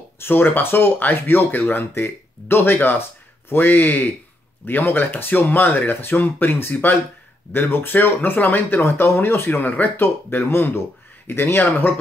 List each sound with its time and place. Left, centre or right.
0.2 s speech: left